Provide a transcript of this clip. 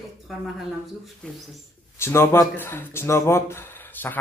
Iftixor mahallamizga xush kelibsiz. Chinobod shahar.